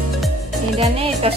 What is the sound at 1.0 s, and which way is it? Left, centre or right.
Speech, centre.